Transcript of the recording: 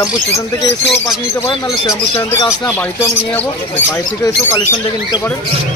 Serampore station থেকে এসেও পাখি নিতে পারেন, নাহলে শ্রীরামপুর স্টেশন থেকে আসলে বাড়িতেও আমি নিয়ে যাবো, বাড়ি থেকে এসেও কালেকশন দেখে নিতে পারেন।